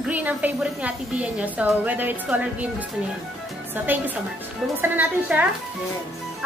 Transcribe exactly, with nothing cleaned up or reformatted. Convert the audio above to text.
Green ang favorite ni Ate Dia niyo. So, whether it's color green, gusto niya yan. So, thank you so much. Bubuksan na natin siya. Yes.